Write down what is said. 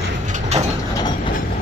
(no speech)